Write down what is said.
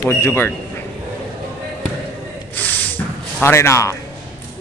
Po Jubert. Harena.